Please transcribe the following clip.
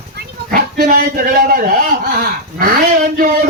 ಕತ್ತಿ ನಾಯಿ ಜಗಳಾದಾಗ ನಾಯಿ ಅಂಜಿ.